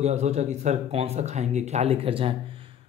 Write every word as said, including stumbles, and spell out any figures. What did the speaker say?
गया, सोचा कि सर कौन सा खाएंगे, क्या लेकर जाएं।